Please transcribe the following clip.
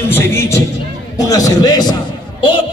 Un ceviche, una cerveza, otro.